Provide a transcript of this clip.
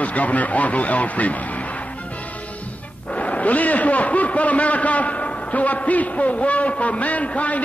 Governor Orville L. Freeman. To lead us to a fruitful America, to a peaceful world for mankind.